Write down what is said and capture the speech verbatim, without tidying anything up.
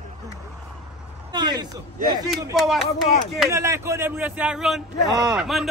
King. Yeah. King Power speaking. You know like how them race I run? Yeah. Man.